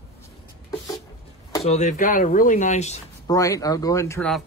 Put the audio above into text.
So they've got a really nice bright, I'll go ahead and turn off.